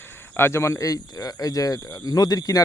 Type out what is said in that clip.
যেমন এই যে নদীর কিনারে।